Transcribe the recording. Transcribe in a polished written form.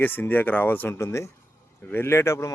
సింధియాకి రావాల్సి ఉంటుంది. వెళ్ళేటప్పుడు.